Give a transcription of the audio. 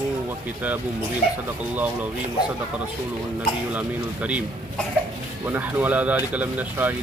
وكتاب مبين. صدق الله العظيم وصدق رسوله النبي الأمين الكريم. ونحن على ذلك لمن الشاهدين.